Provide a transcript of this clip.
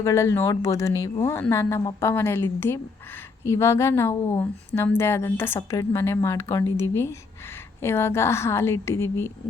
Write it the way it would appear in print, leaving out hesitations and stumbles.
ನೋಡ್ಬೋದು ನೀವು. ನಾನು ನಮ್ಮಪ್ಪ ಮನೇಲಿದ್ದೆ. ಇವಾಗ ನಾವು ನಮ್ಮದೇ ಆದಂಥ ಸಪ್ರೇಟ್ ಮನೆ ಮಾಡ್ಕೊಂಡಿದ್ದೀವಿ. ಇವಾಗ ಹಾಲಿಟ್ಟಿದ್ದೀವಿ.